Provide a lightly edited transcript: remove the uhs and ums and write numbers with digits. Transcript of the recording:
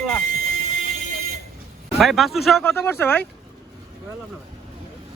ভাই বাসু সহ কত পড়ছে ভাই?